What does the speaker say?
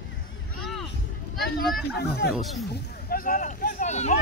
Oh, that was 4.